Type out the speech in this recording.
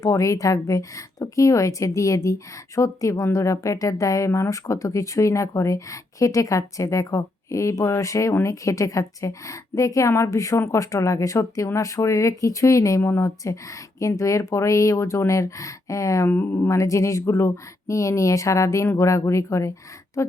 পরেই থাকবে। তো কী হয়েছে, দিয়ে দিই। সত্যি বন্ধুরা, পেটের দায়ে মানুষ কত কিছুই না করে, খেটে খাচ্ছে। দেখো এই বয়সে উনি খেটে খাচ্ছে, দেখে আমার ভীষণ কষ্ট লাগে সত্যি। ওনার শরীরে কিছুই নেই মনে হচ্ছে, কিন্তু এরপরে এই ওজনের মানে জিনিসগুলো নিয়ে নিয়ে সারাদিন ঘোরাঘুরি করে। তো।